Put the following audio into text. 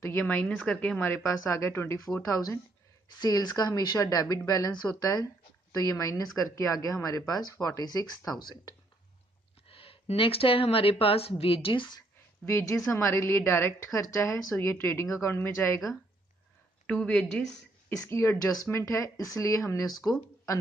तो ये माइनस करके हमारे पास आ गया 24,000। सेल्स का हमेशा डेबिट बैलेंस होता है, तो ये माइनस करके आ गया हमारे पास 46,000। नेक्स्ट है हमारे पास वेजेस। वेजेस हमारे लिए डायरेक्ट खर्चा है, सो ये ट्रेडिंग अकाउंट में जाएगा। टू वेजेस, इसकी एडजस्टमेंट है इसलिए हमने उसको।